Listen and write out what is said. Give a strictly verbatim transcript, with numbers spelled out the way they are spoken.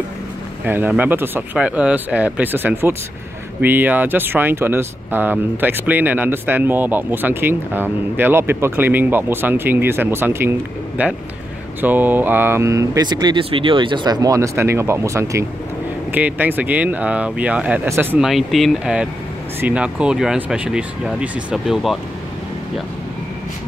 And remember to subscribe us at Places and Foods. We are just trying to, under, um, to explain and understand more about Musang King. Um, there are a lot of people claiming about Musang King this and Musang King that. So um, basically this video is just to have more understanding about Musang King. Okay, thanks again. Uh, we are at S S nineteen at Sinaco Durian Specialist. Yeah, this is the billboard. Yeah.